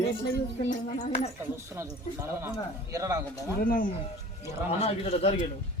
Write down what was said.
చూస్తున్నా చూడు. ఎర్ర నాగమ్మ. అన్న ఇక్కడ జరిగాను.